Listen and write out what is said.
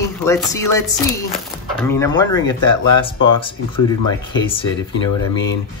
Let's see, let's see. I mean, I'm wondering if that last box included my Caset, if you know what I mean.